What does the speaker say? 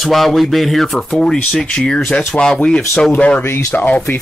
That's why we've been here for 46 years. That's why we have sold RVs to all 50